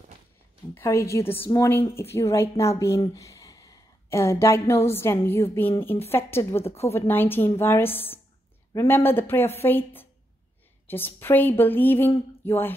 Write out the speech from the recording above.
I encourage you this morning, if you right now been diagnosed and you've been infected with the COVID-19 virus, remember the prayer of faith. Just pray believing you are